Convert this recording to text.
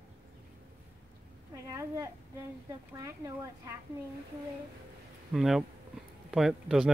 Right now, does the plant know what's happening to it? Nope. The plant doesn't.